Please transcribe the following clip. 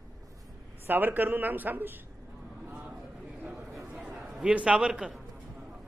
સાવરકરનું નામ સાંભળ્યું છે? વીર સાવરકર.